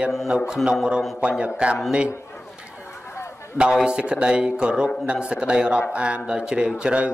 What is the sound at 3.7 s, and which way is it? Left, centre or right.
A man's voice, centre.